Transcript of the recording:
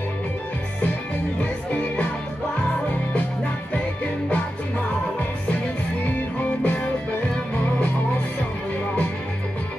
Sipping whiskey out the bottle, not thinking about tomorrow, singing Sweet Home Alabama all summer long.